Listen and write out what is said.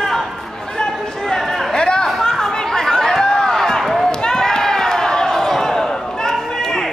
Head up! Head up!